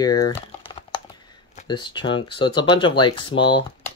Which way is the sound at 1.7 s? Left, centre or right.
Centre.